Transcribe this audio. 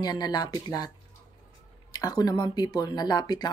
Yan nalapit lahat. Ako naman, people, nalapit lang.